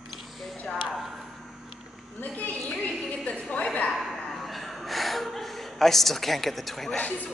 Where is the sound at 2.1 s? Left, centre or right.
Left.